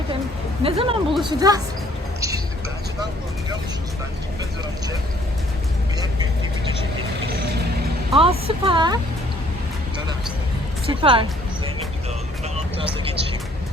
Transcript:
Efendim, ne zaman buluşacağız? Şimdi bence ne yapalım biliyor musunuz? Ben gitmeden önce bir hep birlikte video çekelim. Aa, süper. Ne dersin? Süper. Zeynep'i de alalım. Ben ortanıza geçeyim.